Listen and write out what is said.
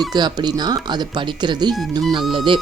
இருக்குது அப்படின்னா அதை படிக்கிறது இன்னும் நல்லது.